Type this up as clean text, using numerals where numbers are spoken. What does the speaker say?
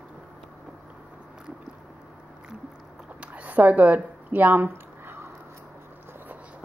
So good. Yum.